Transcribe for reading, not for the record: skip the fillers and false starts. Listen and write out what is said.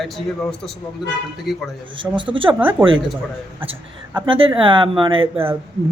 Site সিইংয়ের ব্যবস্থা সব আমাদের হোটেল থেকেই করা যাবে। সমস্ত কিছু আপনারা করে দিতে পারেন। করা যাবে। আচ্ছা, আপনাদের মানে।